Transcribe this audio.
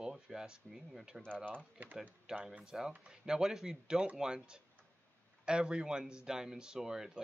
If you ask me. I'm going to turn that off, get the diamonds out. Now what if you don't want everyone's diamond sword?